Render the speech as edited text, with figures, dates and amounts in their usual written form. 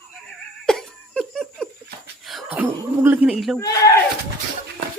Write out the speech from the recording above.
Huwag lagi na ilaw.